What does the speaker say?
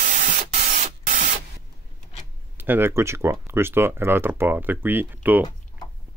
Ed eccoci qua, questa è l'altra parte, qui tutto.